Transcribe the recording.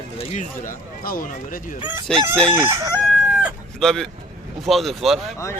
Lira, 100 lira. Tavuğuna göre diyoruz. 80-100. Şurada bir ufak ırk var. Aynen.